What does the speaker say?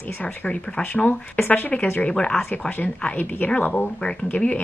A cybersecurity professional, especially because you're able to ask a question at a beginner level where it can give you